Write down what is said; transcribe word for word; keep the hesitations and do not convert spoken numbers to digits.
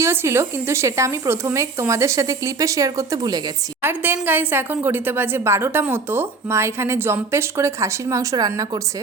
ছিল, কিন্তু সেটা আমি প্রথমে তোমাদের সাথে ক্লিপে শেয়ার করতে ভুলে গেছি। আর দেন গাইস, এখন ঘড়িতে বাজে বারোটা মতো। মা এখানে জম্পেশ করে খাসির মাংস রান্না করছে।